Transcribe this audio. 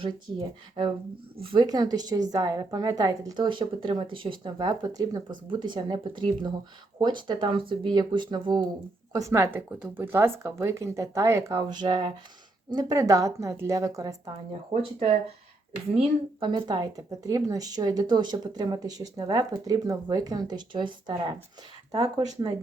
Житті, викинути щось зайве. Пам'ятайте, для того, щоб отримати щось нове, потрібно позбутися непотрібного. Хочете там собі якусь нову косметику, то, будь ласка, викиньте та, яка вже непридатна для використання. Хочете змін, пам'ятайте, потрібно, що для того, щоб отримати щось нове, потрібно викинути щось старе. Також на